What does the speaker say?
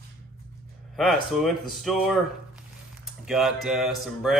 All right, so we went to the store, got some brand